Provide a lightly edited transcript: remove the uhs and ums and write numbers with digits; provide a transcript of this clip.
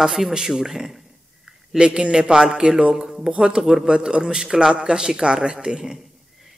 काफ़ी मशहूर हैं, लेकिन नेपाल के लोग बहुत गुर्बत और मुश्किलात का शिकार रहते हैं।